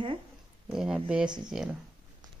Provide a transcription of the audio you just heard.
ये है base jail.